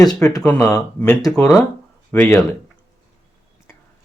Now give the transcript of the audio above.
చేసి పెట్టుకున్న మెంతికూర వేయాలి.